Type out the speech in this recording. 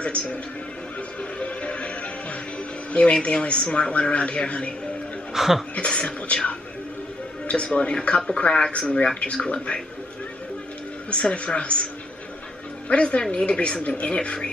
Servitude. You ain't the only smart one around here, honey. It's a simple job. Just welding a couple cracks in the reactor's coolant pipe. What's in it for us? Why does there need to be something in it for you?